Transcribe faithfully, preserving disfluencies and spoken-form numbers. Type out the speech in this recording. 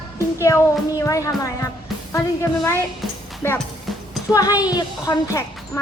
Martingale มีไว้ทำอะไรครับ Martingale มีไว้แบบช่วยให้ contact.